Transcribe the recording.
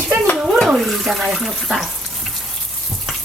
시간이 오래 걸리잖아요, 생각보다.